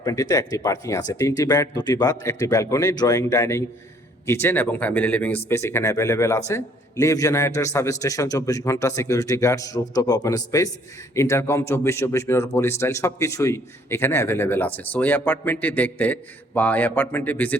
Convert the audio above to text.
অ্যাপার্টমেন্টটিতে একটি পার্কিং আছে, তিনটি বেড, দুটি বাথ, একটি balcony, drawing, dining, kitchen এবং family living space এখানে অ্যাভেলেবেল আছে। Lift, generator, sub station, 24 ঘন্টা security guards, rooftop open space, intercom, 24/24 mirror polystyle সব কিছুই এখানে অ্যাভেলেবেল আছে। সো এই অ্যাপার্টমেন্টটি দেখতে বা এই অ্যাপার্টমেন্টটি ভিজিট